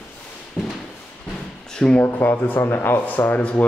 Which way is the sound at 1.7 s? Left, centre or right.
Centre.